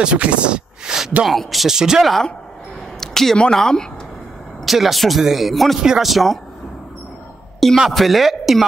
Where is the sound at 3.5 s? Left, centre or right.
Centre.